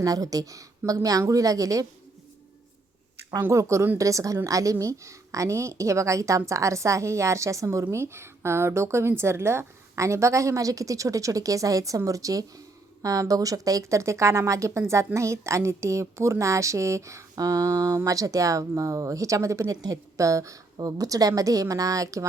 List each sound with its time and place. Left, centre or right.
0.0 s speech: right
3.5 s a woman's voice: right
19.7 s a woman's voice: right
20.1 s a woman's voice: right
20.7 s speech: right